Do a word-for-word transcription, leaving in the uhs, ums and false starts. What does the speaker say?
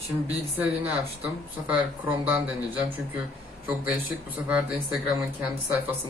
Şimdi bilgisayarı yine açtım. Bu sefer Chrome'dan deneyeceğim çünkü çok değişik. Bu sefer de Instagram'ın kendi sayfasından.